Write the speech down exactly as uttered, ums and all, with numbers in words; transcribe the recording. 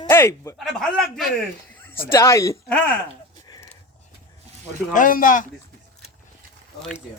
এই। আরে ভাল লাগছে। স্টাইল। হ্যাঁ। ওই যে।